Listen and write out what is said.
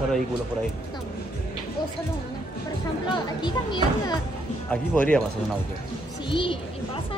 Vehículos por ahí. No, o solo uno. Por ejemplo, aquí también. Aquí podría pasar un auto. Sí, y pasa.